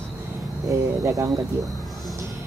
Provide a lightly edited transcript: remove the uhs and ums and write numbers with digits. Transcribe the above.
de acá de Oncativo.